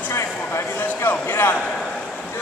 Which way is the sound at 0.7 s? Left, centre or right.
Left.